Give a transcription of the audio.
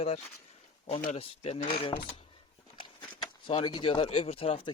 Onlara sütlerini veriyoruz. Sonra gidiyorlar öbür tarafta.